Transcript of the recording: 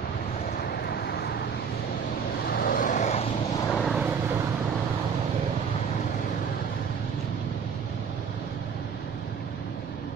(no speech)